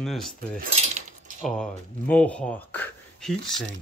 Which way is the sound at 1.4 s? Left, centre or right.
Centre.